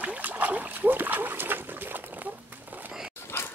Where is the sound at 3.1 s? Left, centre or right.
Left.